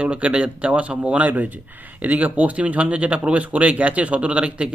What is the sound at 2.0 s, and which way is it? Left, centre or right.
Speech, right.